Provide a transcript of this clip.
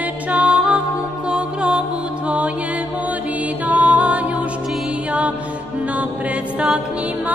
Чаху ко гробу Твоему ридающия, но предста к ним.